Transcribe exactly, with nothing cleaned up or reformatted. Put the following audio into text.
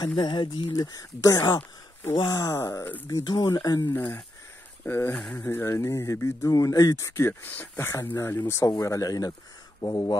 دخلنا هذه الضيعة وبدون أن يعني بدون أي تفكير دخلنا لنصور العنب وهو.